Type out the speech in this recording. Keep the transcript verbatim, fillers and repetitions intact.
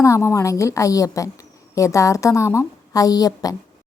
നാമമാണെങ്കിൽ അയ്യപ്പൻ. യഥാർത്ഥ നാമം അയ്യപ്പൻ.